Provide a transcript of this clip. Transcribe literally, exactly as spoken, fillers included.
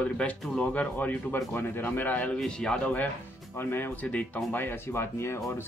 Best vlogger और YouTuber कौन है तेरा? मेरा एलविश यादव है और मैं उसे देखता हूँ भाई, ऐसी बात नहीं है। और।